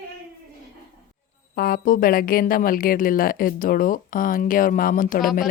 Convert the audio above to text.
ಪಾಪು ಬೆಳಗ್ಗೆಯಿಂದ ಮಲಗಿರಲಿಲ್ಲ, ಎದ್ದೋಳು. ಹಂಗೆ ಅವ್ರ ಮಾಮನ ತೊಡೆ ಮೇಲೆ.